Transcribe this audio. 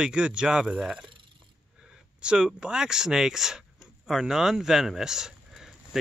Good job of that. So black snakes are non-venomous.